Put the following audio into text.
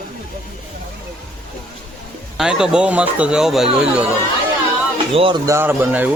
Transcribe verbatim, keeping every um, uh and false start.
અહીં તો બહુ મસ્ત છે હો ભાઈ, જોઈ લો તમે, જોરદાર બનાવ્યું.